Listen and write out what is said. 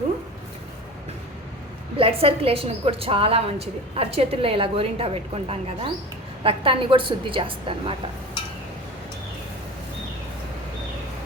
Blood సర్క్యులేషన్కి కూడా చాలా మంచిది. అరచేతుల్లో ఇలా గోరింటా పెట్టుకుంటాం కదా, రక్తాన్ని కూడా శుద్ధి చేస్తుంది అన్నమాట.